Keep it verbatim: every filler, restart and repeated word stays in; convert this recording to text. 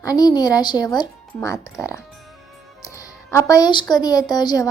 आणि निराशेवर मात करा. अपयश कधी येतं? जेव्हा.